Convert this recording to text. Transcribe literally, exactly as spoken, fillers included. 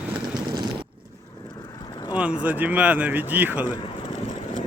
Вон заді мене від'їхали.